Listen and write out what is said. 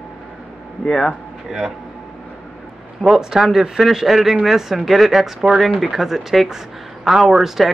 Yeah. Yeah. Well, it's time to finish editing this and get it exporting because it takes hours to